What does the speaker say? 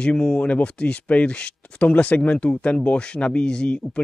Režimu nebo v tomhle segmentu ten Bosch nabízí úplně.